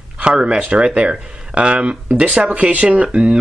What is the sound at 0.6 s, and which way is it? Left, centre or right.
Speech, right.